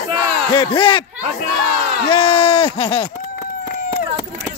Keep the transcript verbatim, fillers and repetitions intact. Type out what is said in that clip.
Hip hip! Huzzah! Yeah!